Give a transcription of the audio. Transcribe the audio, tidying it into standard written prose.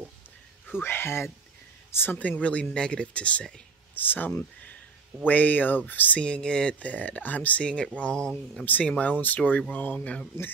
Who had something really negative to say, some way of seeing it that I'm seeing it wrong, I'm seeing my own story wrong.